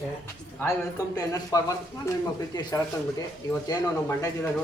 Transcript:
Hi, welcome to NS Farmer. ನಾನು ನಿಮ್ಮ ಪ್ರೀತಿಯ ಶರತ್ ಅಂದ್ಬಿಟ್ಟು. ಇವತ್ತೇನು ನಮ್ಮ ಮಂಡ್ಯ ಜಿಲ್ಲೆ.